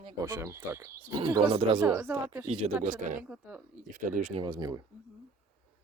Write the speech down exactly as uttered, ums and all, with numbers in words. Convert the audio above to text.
Niego, osiem, tak. Bo on od razu tak, za- załapiesz, idzie do głaskania. patrzy na Niego, to idzie. I wtedy już nie ma zmiły. Mhm.